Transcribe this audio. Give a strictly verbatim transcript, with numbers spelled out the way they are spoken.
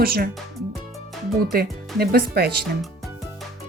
Може бути небезпечним.